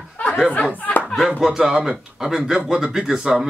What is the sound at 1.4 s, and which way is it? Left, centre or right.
Speech, centre.